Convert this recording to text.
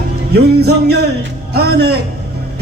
윤석열 탄핵.